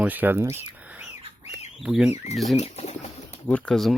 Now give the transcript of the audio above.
Hoş geldiniz. Bugün bizim gurkazımız.